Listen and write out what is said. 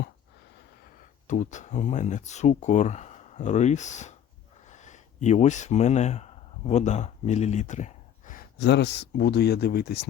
Тут у мене цукор, рис. І ось в мене вода, мілілітри. Зараз буду я дивитись.